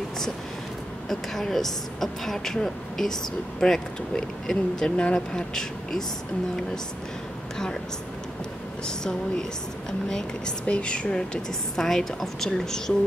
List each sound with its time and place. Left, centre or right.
1.0 s speech: centre
4.9 s speech: left
5.3 s speech: centre
8.8 s speech: centre
11.7 s speech: centre